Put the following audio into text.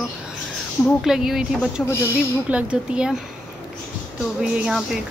भूख लगी हुई थी, बच्चों को जल्दी भूख लग जाती है, तो भी यहाँ पे।